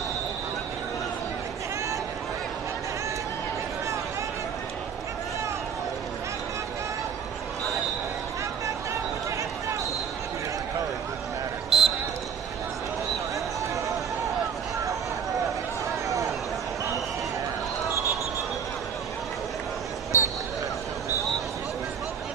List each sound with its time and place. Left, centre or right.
11.7 s basketball bounce: centre
20.1 s basketball bounce: left